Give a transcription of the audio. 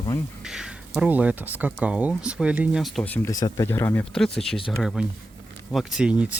Рулет з какао, своя лінія, 175 грамів, 36 гривень. В акційній ціні.